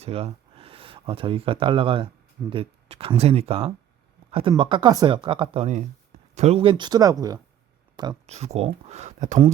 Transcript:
제가 저희가 달러가 이제 강세니까 하여튼 막 깎았어요. 깎았더니 결국엔 주더라고요. 그러니까 주고.